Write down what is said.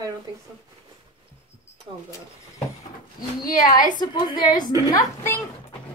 I don't think so. Oh god. Yeah, I suppose there's nothing.